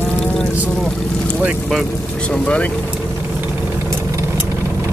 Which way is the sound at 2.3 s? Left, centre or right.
Centre.